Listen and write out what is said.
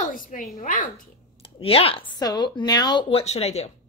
Spreading around here. Yeah, so now what should I do?